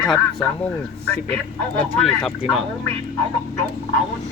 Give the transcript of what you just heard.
ครับ2 โมง 11 นาทีครับพี่น้อง เอามีดเอาบักจกเอา